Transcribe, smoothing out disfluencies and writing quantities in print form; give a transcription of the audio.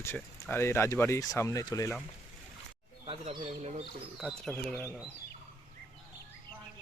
আর এই রাজবাড়ির সামনে চলে এলাম। কাঁচরা ফেলে ফেলে।